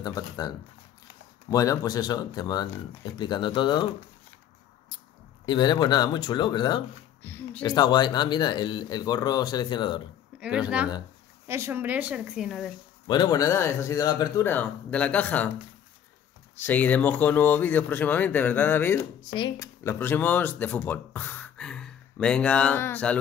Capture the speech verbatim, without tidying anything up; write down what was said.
Patatán. Bueno, pues eso, te van explicando todo. Y veré, pues nada, muy chulo, ¿verdad? Sí. Está guay. Ah, mira, el, el gorro seleccionador. Es verdad. El sombrero seleccionador. Bueno, pues nada, esa ha sido la apertura de la caja. Seguiremos con nuevos vídeos próximamente, ¿verdad, David? Sí. Los próximos de fútbol. Venga, Ah. salud.